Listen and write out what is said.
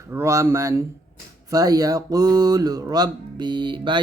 রমান ফায়াকুলু রব্বি। বা।